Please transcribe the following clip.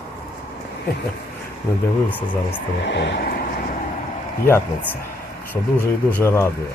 Не дивився зараз телефон. П'ятниця, що дуже і дуже радує.